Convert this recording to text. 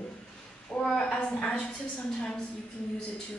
Or as an adjective, sometimes you can use it to